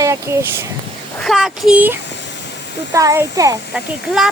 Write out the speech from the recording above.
Jakieś haki. Tutaj te takie klapy.